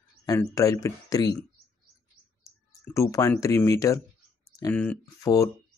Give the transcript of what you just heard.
And trial pit 3, 2.3 meter and 4.